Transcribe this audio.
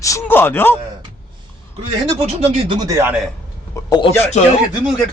미친 거 아니야? 네. 그리고 이제 핸드폰 충전기 넣으면 돼요, 안에. 진짜요? 이렇게 넣으면 그냥.